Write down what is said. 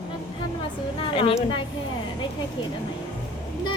ท่านมาซื้อหน้าร้านได้แค่เคสอันไหน ได้